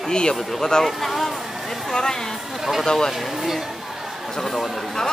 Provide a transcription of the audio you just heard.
Iya betul, kau tahu? Enak lah dari suaranya. Oh, ketahuan ya? Masa ketahuan dari mana?